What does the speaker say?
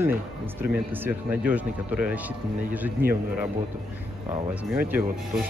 Инструменты сверхнадежные, которые рассчитаны на ежедневную работу. А возьмете вот то,